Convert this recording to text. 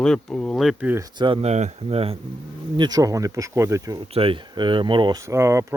Липі це нічого не пошкодить у цей мороз. А про